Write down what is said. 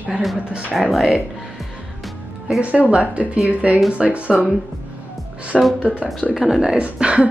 Better with the skylight. I guess I left a few things like some soap that's actually kind of nice.